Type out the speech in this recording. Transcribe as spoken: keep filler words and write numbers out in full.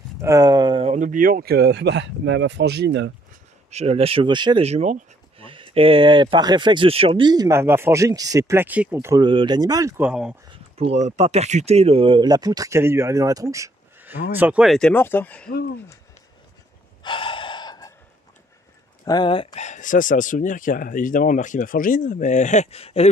Euh, en oubliant que bah, ma, ma frangine, je la chevauchait, la jument. Ouais. Et par réflexe de survie, ma, ma frangine qui s'est plaquée contre l'animal, quoi, en, pour euh, pas percuter le, la poutre qui allait lui arriver dans la tronche. Ah ouais. Sans quoi elle était morte. Hein. Oh. Ah ouais. Ça, c'est un souvenir qui a évidemment marqué ma frangine, mais elle est